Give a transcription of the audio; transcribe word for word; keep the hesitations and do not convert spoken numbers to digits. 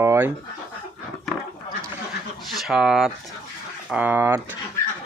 সাত, আট।